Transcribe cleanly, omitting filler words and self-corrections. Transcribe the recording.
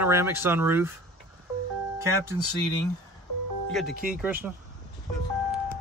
Panoramic sunroof, captain seating. You got the key, Krishna?